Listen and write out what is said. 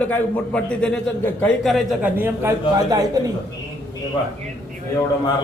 काय मोठपट्टी देण्याचं काही करायचं का? नियम काय, कायदा आहे का नाही? हे बघ, एवढं मार.